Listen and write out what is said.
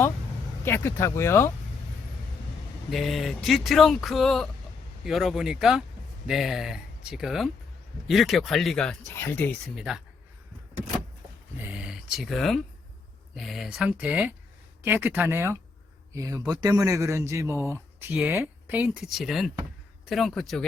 깨끗하고요. 네, 뒤 트렁크 열어보니까 네, 지금 이렇게 관리가 잘 되어 있습니다. 네, 지금 네, 상태 깨끗하네요. 예, 뭐 때문에 그런지 뭐 뒤에 페인트 칠은 트렁크 쪽에.